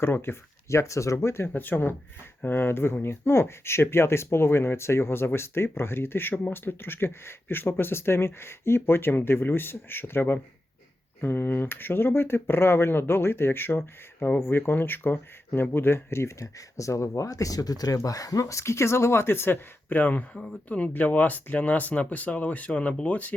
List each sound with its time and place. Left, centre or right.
0.0 s speech: left
16.6 s speech: left
20.3 s speech: centre
20.7 s speech: left